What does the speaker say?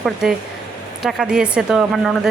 করতে টাকা দিয়েছে। তো আমার ননদের।